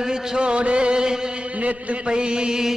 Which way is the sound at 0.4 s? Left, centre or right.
Right.